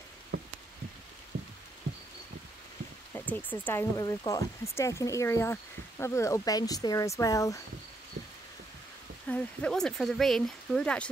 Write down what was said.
That takes us down where we've got this decking area, lovely little bench there as well. Now, if it wasn't for the rain, we would actually